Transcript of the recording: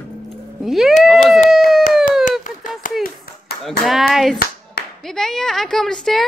Yeah! Fantastisch. Nice. Wie ben je? Aankomende ster?